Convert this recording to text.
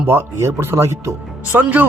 ಏರ್ಪಡಿಸಲಾಗಿತ್ತು. ಸಂಜು.